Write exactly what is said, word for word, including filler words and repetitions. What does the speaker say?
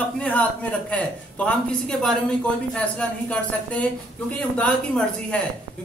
अपने हाथ में रखा है। तो हम किसी के बारे में कोई भी फैसला नहीं कर सकते, क्योंकि ये खुदा की मर्जी है।